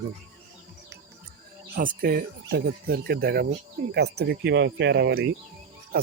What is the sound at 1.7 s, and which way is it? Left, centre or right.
Speech, right.